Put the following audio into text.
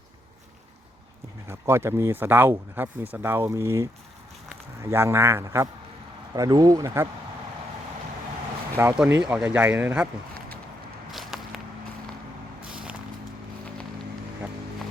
นี่นะครับก็จะมีสะเดานะครับ มีสะเดามี ยางนานะครับ ประดูนะครับ ดาวต้นนี้ออกจะใหญ่เลยนะครับ